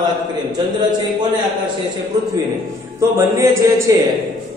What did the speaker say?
વાત કરીએ, ચંદ્ર છે એ કોને આકર્ષે છે? પૃથ્વીને. તો બંને જે છે.